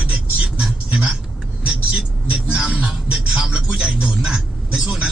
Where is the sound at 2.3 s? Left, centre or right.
Right.